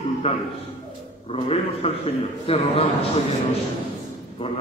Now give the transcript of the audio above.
Dificultades. Roguemos al Señor. Te rogamos, óyenos. Por la